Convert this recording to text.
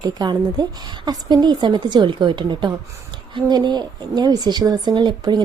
കാണുന്നത്. ഹസ്ബൻഡ് ഈ സമയത്ത് ജോലിക്ക് പോയിട്ടുണ്ട് കേട്ടോ. അങ്ങനെ ഞാൻ വിശേഷ ദിവസങ്ങളിൽ എപ്പോഴും.